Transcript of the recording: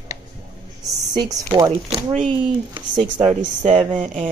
643, 637, and